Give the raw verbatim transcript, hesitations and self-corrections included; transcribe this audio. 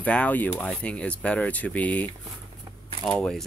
Value, I think, is better to be always.